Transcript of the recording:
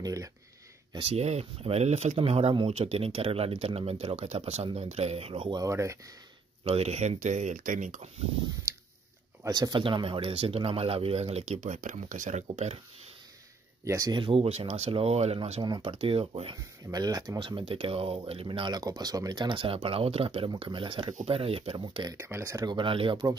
Y así es, a Emelec le falta mejorar mucho, tienen que arreglar internamente lo que está pasando entre los jugadores, los dirigentes y el técnico. Hace falta una mejoría, se siente una mala vida en el equipo, esperamos que se recupere. Y así es el fútbol, si no hace los goles, no hace unos partidos, pues Emelec lastimosamente quedó eliminado de la Copa Sudamericana, será para la otra. Esperemos que Emelec se recupere y esperemos que Emelec se recupere en la Liga Pro.